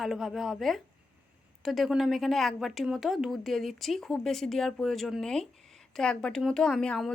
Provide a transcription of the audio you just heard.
ভালোভাবে হবে। তো দেখুন, আমি এখানে এক বাটি মতো দুধ দিয়ে দিচ্ছি, খুব বেশি দেওয়ার প্রয়োজন নেই। তো এক বাটি মতো আমি আমুল।